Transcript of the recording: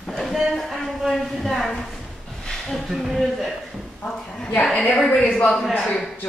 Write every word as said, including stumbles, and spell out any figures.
And then I'm going to dance to music. Okay. Yeah, and everybody is welcome Yeah. to join.